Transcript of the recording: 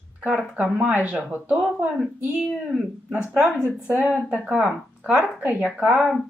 Картка майже готова, і насправді це така картка, яка